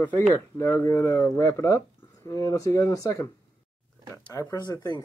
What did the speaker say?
Figure. Now we're going to wrap it up, and I'll see you guys in a second. I personally think